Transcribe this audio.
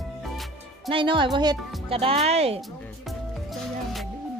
นายน้อยบ่เฮ็ดก็ได้ ก็ยังแต่ลืม